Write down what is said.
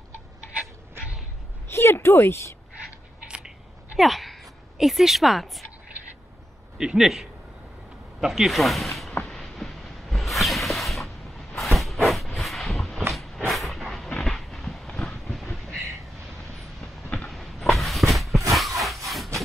Hier durch. Ja, ich sehe schwarz. Ich nicht. Das geht schon.